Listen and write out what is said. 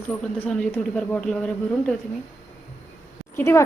तोपर्यंत सानूची थोडीफार बॉटल वगैरे भरून ठेवते मी. किती.